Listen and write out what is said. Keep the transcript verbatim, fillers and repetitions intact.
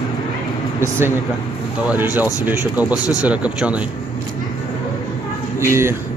Без ценника. Товарищ взял себе еще колбасы сырокопченой. И